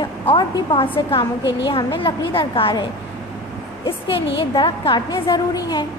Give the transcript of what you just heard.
और भी बहुत से कामों के लिए हमें लकड़ी दरकार है। इसके लिए दरख्त काटने ज़रूरी हैं।